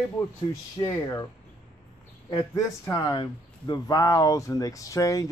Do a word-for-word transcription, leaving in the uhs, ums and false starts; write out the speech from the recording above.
Able to share at this time the vows and exchange.